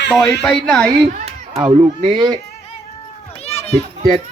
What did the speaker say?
ต่อยไปไหน เอาลูกนี้ 17